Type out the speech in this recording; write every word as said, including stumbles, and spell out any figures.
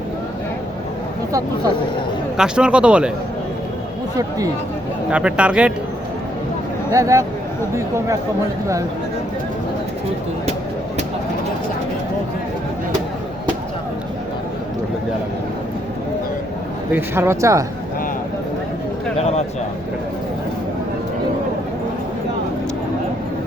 পঁচাত্তর আছে। কাস্টমার কত বলে? পঁয়ষট্টি। আপনার টার্গেট? দেখ দেখ, দুই কম এক কম হলে দিবে। দেখি, সার বাচ্চা। বাচ্চা।